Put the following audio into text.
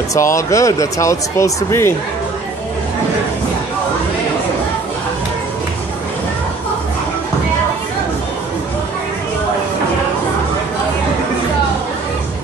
It's all good. That's how it's supposed to be.